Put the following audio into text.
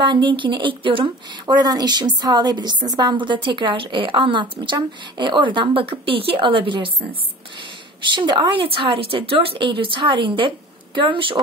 Ben linkini ekliyorum. Oradan erişim sağlayabilirsiniz. Ben burada tekrar anlatmayacağım. Oradan bakıp bilgi alabilirsiniz. Şimdi aynı tarihte 4 Eylül tarihinde görmüş